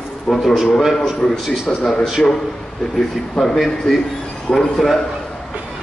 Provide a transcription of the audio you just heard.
Contra os gobernos progresistas da rexión e principalmente contra.